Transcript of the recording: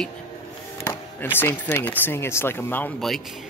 And same thing, it's saying it's like a mountain bike.